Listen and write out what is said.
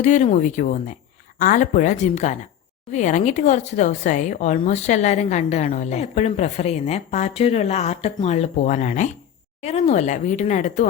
പുതിയൊരു മൂവിക്ക് പോകുന്നത് ആലപ്പുഴ ജിംഖാന. മൂവി ഇറങ്ങിയിട്ട് കുറച്ച് ദിവസമായി, ഓൾമോസ്റ്റ് എല്ലാവരും കണ്ടു കാണുമല്ലേ. എപ്പോഴും പ്രിഫർ ചെയ്യുന്നത് പാറ്റൂരുള്ള ആർടെക് മാളിൽ പോകാനാണേ. വേറൊന്നുമല്ല, വീടിനടുത്തും.